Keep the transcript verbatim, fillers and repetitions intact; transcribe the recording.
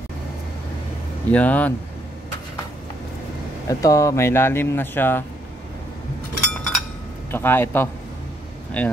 Yan. Ito, may lalim na siya. Tsaka ito. Ayan.